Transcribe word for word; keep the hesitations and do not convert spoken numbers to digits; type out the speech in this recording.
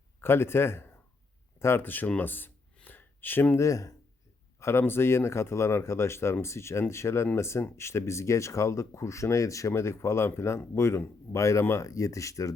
Kalite tartışılmaz. Şimdi aramıza yeni katılan arkadaşlarımız hiç endişelenmesin. İşte biz geç kaldık, kurşuna yetişemedik falan filan. Buyurun, bayrama yetiştirdik.